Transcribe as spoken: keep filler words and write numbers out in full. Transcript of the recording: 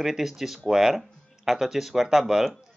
Kritis chi-square atau chi-square table.